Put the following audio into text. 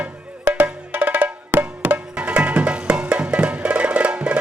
(no speech)